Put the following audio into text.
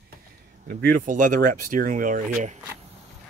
And a beautiful leather wrapped steering wheel right here.